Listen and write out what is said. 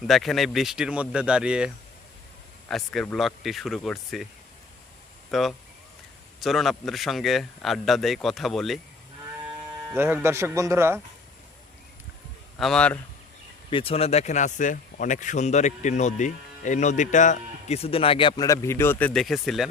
দেখেন এই বৃষ্টির মধ্যে দাঁড়িয়ে আজকের ব্লগটি শুরু করছি। তো চলুন আপনাদের সঙ্গে আড্ডা দেই, কথা বলি। যাই হোক দর্শক বন্ধুরা, আমার পেছনে দেখেন আছে অনেক সুন্দর একটি নদী। এই নদীটা কিছুদিন আগে আপনারা ভিডিওতে দেখেছিলেন।